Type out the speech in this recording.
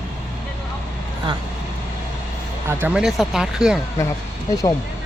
อ่ะ อาจจะไม่ได้สตาร์ทเครื่องนะครับ ให้ชม